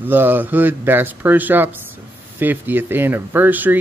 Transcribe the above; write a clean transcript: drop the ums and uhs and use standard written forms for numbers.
The Hood Bass Pro Shops 50th anniversary.